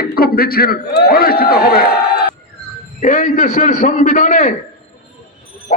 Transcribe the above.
বিক্ষোভ মিছিল অনুষ্ঠিত হবে। এই দেশের সংবিধানে।